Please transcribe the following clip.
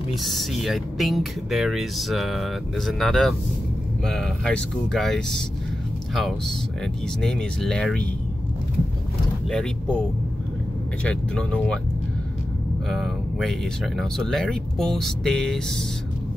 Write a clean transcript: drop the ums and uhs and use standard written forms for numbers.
Let me see. I think there's another high school guy's house, and his name is Larry. Larry Poh. Actually, I do not know where he is right now. So Larry Poh stays.